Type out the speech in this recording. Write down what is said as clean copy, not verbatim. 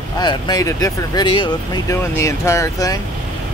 I had made a different video of me doing the entire thing.